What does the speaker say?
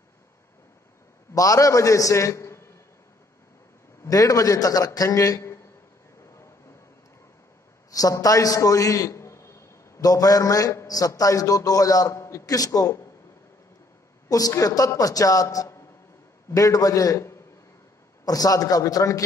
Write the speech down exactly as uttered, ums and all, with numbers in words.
बारह बजे से डेढ़ बजे तक रखेंगे। सत्ताईस को ही दोपहर में सत्ताईस दो दो हजार इक्कीस को उसके तत्पश्चात डेढ़ बजे प्रसाद का वितरण किया।